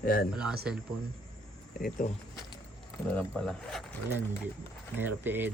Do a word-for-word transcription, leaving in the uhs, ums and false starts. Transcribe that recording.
Yan. Wala kang cellphone. Ito. Ito na lang pala. Ayan, hindi. Mahirap i-edit.